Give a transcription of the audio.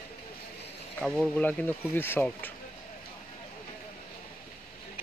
কাপড়গুলো কিন্তু খুবই সফট।